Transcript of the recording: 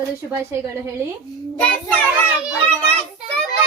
ಶುಭಾಶಯಗಳು ಹೇಳಿ. ದಸರಾ.